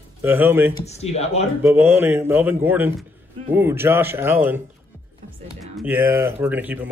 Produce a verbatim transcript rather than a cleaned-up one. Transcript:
The homie. Steve Atwater. Babaloni, Melvin Gordon. Ooh, Josh Allen. Upside down. Yeah, we're going to keep him.